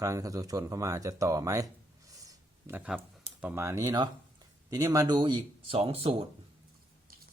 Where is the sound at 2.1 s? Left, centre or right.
Centre.